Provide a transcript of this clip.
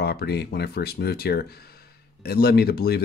Property when I first moved here. It led me to believe